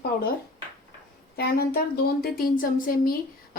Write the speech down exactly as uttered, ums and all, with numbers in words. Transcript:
Powder. त्यानंतर दोन ते तीन चमचे मी.